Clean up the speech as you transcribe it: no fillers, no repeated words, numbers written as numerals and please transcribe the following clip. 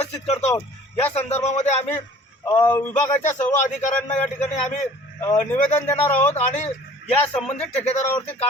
उपस्थित करत आहोत. या संदर्भामध्ये आम्ही विभागाच्या सर्व अधिकाऱ्यांना या ठिकाणी आम्ही निवेदन देणार आहोत आणि या संबंधित ठेकेदारावरती.